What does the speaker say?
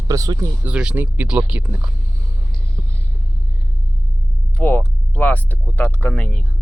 Присутній зручний підлокітник. По пластику та тканині.